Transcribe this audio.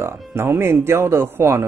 然后面雕的话呢。